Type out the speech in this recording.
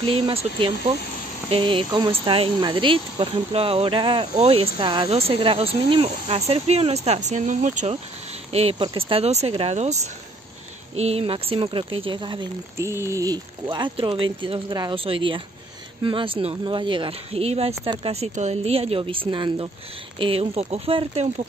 Clima, su tiempo, cómo está en Madrid. Por ejemplo, ahora, hoy está a 12 grados mínimo. Hacer frío no está haciendo mucho, porque está a 12 grados y máximo creo que llega a 24 o 22 grados hoy día. Más no, no va a llegar. Y va a estar casi todo el día lloviznando. Un poco fuerte, un poco